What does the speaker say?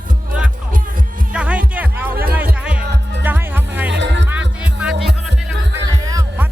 จะให้แก้ข่าวยังไงจะให้ทำยังไงเนี่ย มาจริงมาจริงเขามาเต้นแล้วก็ไปแล้ว มา